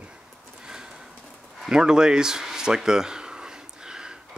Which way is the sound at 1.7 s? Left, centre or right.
Centre.